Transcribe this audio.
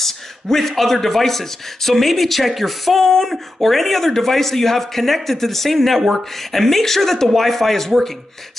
With other devices. So maybe check your phone or any other device that you have connected to the same network and make sure that the Wi-Fi is working.